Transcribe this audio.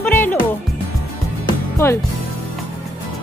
Sombrero, oh. Call.